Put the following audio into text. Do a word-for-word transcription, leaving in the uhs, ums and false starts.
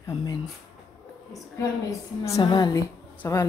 Amen. Ça va aller. Ça va aller.